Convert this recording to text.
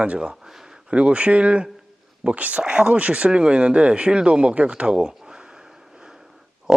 제가. 그리고 휠 뭐 조금씩 쓸린 거 있는데 휠도 뭐 깨끗하고.